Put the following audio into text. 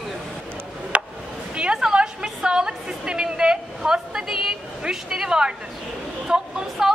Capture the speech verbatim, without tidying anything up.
Piyasalaşmış sağlık sisteminde hasta değil, müşteri vardır. Toplumsal